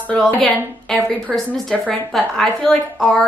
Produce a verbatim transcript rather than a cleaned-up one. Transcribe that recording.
Again, every person is different, but I feel like our